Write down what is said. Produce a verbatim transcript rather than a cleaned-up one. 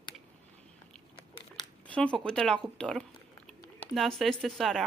Sunt făcute la cuptor. De asta este sarea.